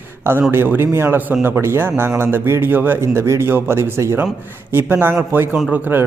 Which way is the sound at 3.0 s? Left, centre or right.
Right.